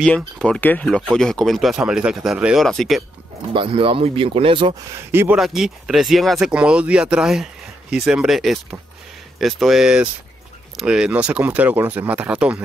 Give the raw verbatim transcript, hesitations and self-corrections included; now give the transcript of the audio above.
Bien, porque los pollos se comen toda esa maleza que está alrededor, así que va, me va muy bien con eso. Y por aquí, recién hace como dos días traje y sembré esto. Esto es, eh, no sé cómo ustedes lo conocen, matarratón.